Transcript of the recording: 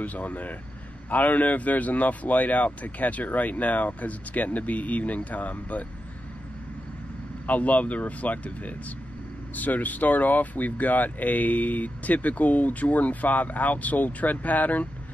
On there. I don't know if there's enough light out to catch it right now because it's getting to be evening time, but I love the reflective hits. So to start off, we've got a typical Jordan 5 outsole tread pattern.